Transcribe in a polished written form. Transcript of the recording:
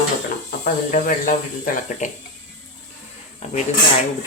വെക്കണം. അപ്പോൾ അതിന്റെ വെള്ളം അവിടെ ഇരുന്ന് തിളക്കട്ടെ. അപ്പോൾ ഇത് ചായ കുടിക്കും.